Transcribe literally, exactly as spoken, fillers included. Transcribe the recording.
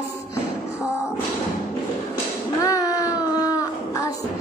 Ho. Ma.